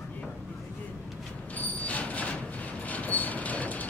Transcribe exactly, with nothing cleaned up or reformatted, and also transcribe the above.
(no speech)